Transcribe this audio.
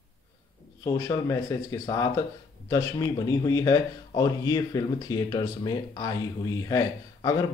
Social message के साथ दशमी बनी हुई है और ये फिल्म थिएटर्स में आई हुई है। अगर।